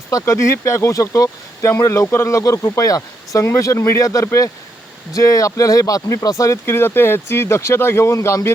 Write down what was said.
रस्ता कधीही पॅक होऊ शकतो. त्यामुळे लवकरात लवकर कृपया संगमेश्वर मीडियातर्फे जे आपल्याला हे बातमी प्रसारित केली जाते ह्याची दक्षता घेऊन गांभीर्य.